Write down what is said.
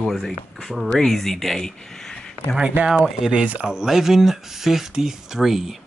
Was a crazy day. And right now it is 11:53.